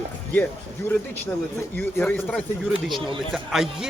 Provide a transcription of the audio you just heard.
Є юридичне лице і реєстрація юридичного лиця, а є.